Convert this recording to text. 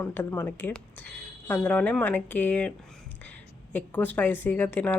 ఉంటుంది మనకి. అందులోనే మనకి ఎక్కువ స్పైసీగా తినాలి.